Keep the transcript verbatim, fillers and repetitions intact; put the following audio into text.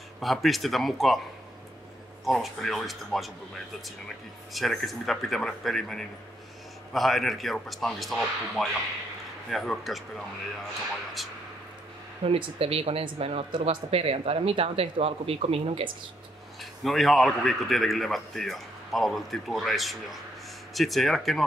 Vähän pisteitä mukaan. Kolmas peli oli sitten vaisumpi meiltä, että siinä näki selkeästi, mitä pitemmälle peli meni, niin vähän energiaa rupesi tankista loppumaan ja meidän hyökkäyspelaaminen jää aika vajaaksi. No nyt sitten viikon ensimmäinen ottelu vasta perjantaina. Mitä on tehty alkuviikko, mihin on keskitytty? No ihan alkuviikko tietenkin levättiin ja palauteltiin tuo reissu ja sitten sen jälkeen.